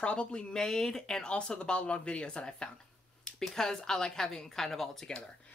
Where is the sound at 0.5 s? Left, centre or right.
Centre.